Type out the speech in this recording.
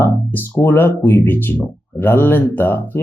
Scuola qui vicino. Rallenta.